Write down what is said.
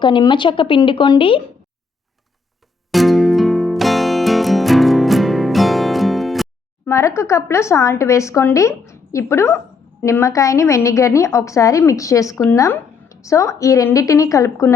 ఒక నిమ్మ చెక్క పిండుకోండి. మరొక కప్లో సాల్ట్ వేసుకోండి. ఇప్పుడు నిమ్మకాయని వెనిగర్ని ఒకసారి మిక్స్ చేసుకుందాం. సో ఈ రెండింటిని కలుపుకున్న.